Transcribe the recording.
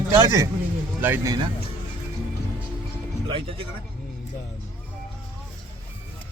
আছে, লাইট নেই না? লাইট আছে এখানে।